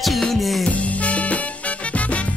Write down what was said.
주네.